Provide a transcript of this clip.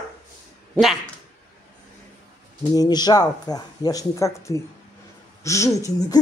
На! Мне не жалко, я ж не как ты. Жадина.